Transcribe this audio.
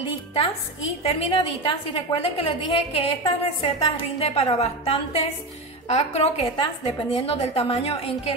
Listas y terminaditas. Y recuerden que les dije que esta receta rinde para bastantes croquetas, dependiendo del tamaño en que